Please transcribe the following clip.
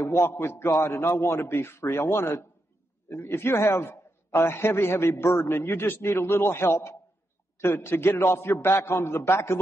Walk with God, and I want to be free. If you have a heavy, heavy burden and you just need a little help to get it off your back onto the back of